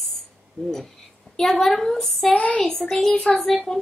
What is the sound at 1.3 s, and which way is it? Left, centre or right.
Speech, centre.